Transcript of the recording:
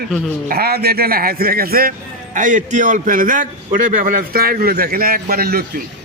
হ্যাঁ, এটা না হাসরে গেছে। এই টিওল পেনে দেখ, ওটা ব্যাপারে টায়ারগুলো দেখেন একবারে নতুন।